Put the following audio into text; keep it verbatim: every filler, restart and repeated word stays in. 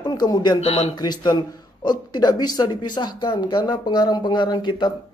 Pun kemudian teman Kristen, oh tidak bisa dipisahkan karena pengarang-pengarang kitab.